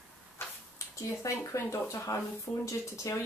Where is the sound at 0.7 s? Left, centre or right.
Left.